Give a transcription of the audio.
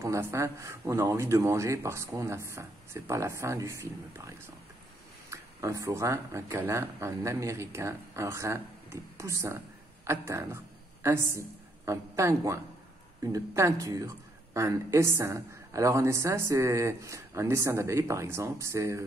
On a faim, on a envie de manger parce qu'on a faim. C'est pas la fin du film, par exemple. Un forain, un câlin, un Américain, un rein, des poussins, atteindre, ainsi, un pingouin, une peinture, un essaim. Alors un essaim, c'est un essaim d'abeilles, par exemple, c'est